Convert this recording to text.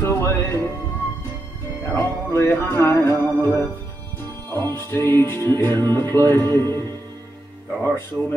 Away, and only I am left on stage to end the play. There are so many.